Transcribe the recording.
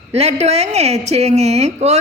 လက်တွဲငယ်ခြေငင်ကို။